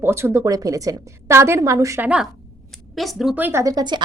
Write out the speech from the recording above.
পছন্দ করে ফেলেছেন, তাদের মানুষরা না বেশ দ্রুতই তাদের কাছে।